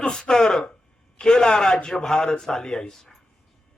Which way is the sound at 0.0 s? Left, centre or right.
Centre.